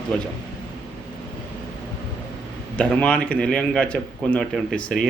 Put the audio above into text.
ధ్వజం. ధర్మానికి నిలయంగా చెప్పుకున్నటువంటి శ్రీ.